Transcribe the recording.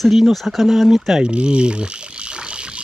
釣りの魚みたいに。